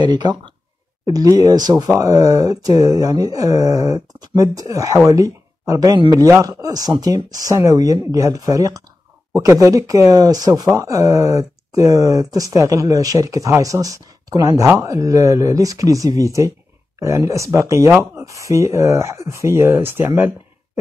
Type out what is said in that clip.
الشركة اللي سوف يعني تمد حوالي 40 مليار سنتيم سنويا لهذا الفريق. وكذلك سوف تستغل شركة هايسنس، تكون عندها l'exclusivité، يعني الأسبقية في استعمال.